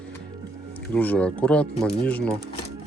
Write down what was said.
Дуже акуратно, ніжно.